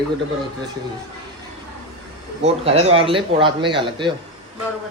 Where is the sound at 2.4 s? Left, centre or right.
Centre.